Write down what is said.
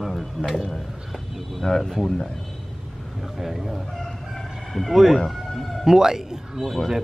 Lấy rồi. Rồi, phun lại. Ui. Muội. Muội.